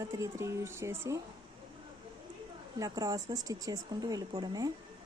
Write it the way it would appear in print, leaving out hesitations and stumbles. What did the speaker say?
3 3 use చేసి ఇలా క్రాస్గా స్టిచ్ చేసుకుంటూ వెళ్ళిపోవడమే.